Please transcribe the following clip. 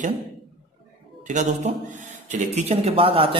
ठीक है दोस्तों, चलिए किचन के बाद आते